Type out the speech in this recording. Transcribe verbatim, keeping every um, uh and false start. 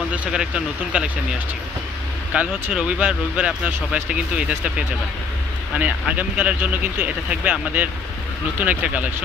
পঞ্চাশ টাকার একটা নতুন কালেকশন নিয়ে আসছি। কাল হচ্ছে রবিবার, রবিবারে আপনার সবাই আসলে কিন্তু এই ড্রেসটা পেয়ে যাবেন। মানে আগামীকালের জন্য কিন্তু এটা থাকবে আমাদের নতুন একটা কালেকশন।